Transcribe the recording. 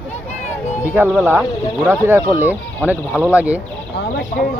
বিকালবেলা ঘোরাফেরা করলে অনেক ভালো লাগে।